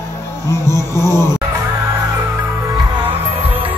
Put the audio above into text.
বুকুৰ।